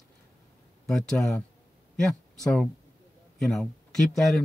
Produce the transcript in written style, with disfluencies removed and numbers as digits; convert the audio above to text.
But yeah, so, you know, keep that in